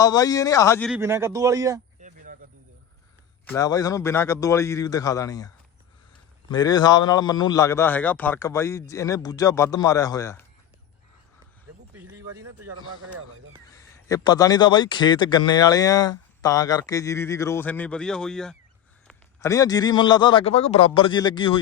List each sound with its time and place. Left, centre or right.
0.0 s speech: centre
2.0 s insect: centre
3.4 s a man's voice: centre
6.5 s a man's voice: centre
12.1 s speech: centre
13.7 s a man's voice: centre